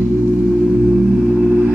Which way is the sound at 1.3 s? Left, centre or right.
Centre.